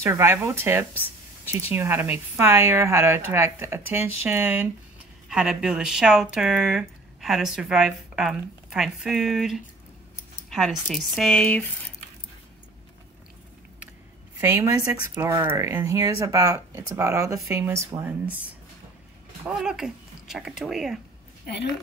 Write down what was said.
Survival tips, teaching you how to make fire, how to attract attention, how to build a shelter, how to survive, find food, how to stay safe. Famous explorer, and here's about, it's about all the famous ones. Oh, look, Chakatuia. I don't.